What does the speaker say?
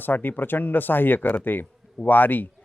साठी प्रचंड सहाय्य करते. वारी.